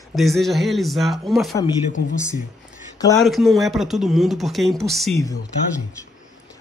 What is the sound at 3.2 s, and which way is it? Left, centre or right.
A man's voice, centre.